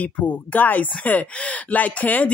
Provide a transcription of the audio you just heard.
People, guys, like.